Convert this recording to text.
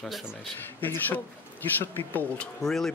Transformation. Yeah, you should be bold, really.